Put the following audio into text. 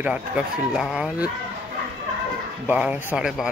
रात का फ़िलहाल 12, 12:30।